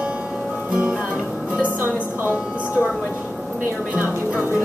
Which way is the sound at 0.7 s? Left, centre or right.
Centre.